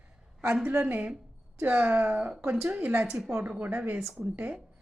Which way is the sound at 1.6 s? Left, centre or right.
Right.